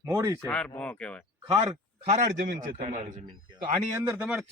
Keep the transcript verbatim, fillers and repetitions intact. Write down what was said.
મોડી છે. ખાર ભોં કહેવાય. ખાર ખારાડ જમીન છે તમારી. ખારાળ જમીન કહેવાય. તો આની અંદર તમારે.